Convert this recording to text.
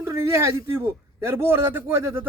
টুনি রেহাই দিতে হইব। এর বউর যাতে কয়ে দে।